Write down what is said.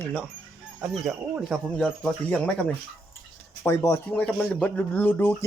เนาะ อันนี้ก็ โอ้ นี่ครับผม เดี๋ยวเราสิเลี้ยงไหมครับนี่ ปล่อยบ่อทิ้งไว้ครับ มันเบิดฤดู